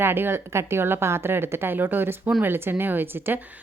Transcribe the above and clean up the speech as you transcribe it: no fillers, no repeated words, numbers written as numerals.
അടി കട്ടിയുള്ള പാത്രം എടുത്തിട്ട് അതിലോട്ട് ഒരു സ്പൂൺ വെളിച്ചെണ്ണ ഒഴിച്ചിട്ട്.